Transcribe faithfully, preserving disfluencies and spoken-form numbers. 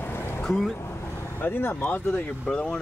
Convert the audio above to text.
Coolant. I think that Mazda that your brother wanted.